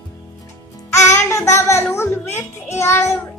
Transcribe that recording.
And the balloon with air.